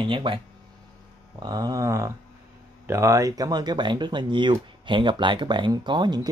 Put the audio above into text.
Nha các bạn. Wow. Rồi, cảm ơn các bạn rất là nhiều. Hẹn gặp lại các bạn có những cái.